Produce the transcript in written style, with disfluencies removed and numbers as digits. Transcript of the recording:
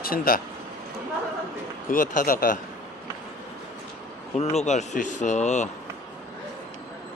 친다. 그거 타다가 골로 갈 수 있어.